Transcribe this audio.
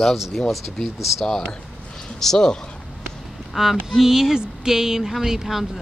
Loves it. He wants to be the star. So, he has gained how many pounds?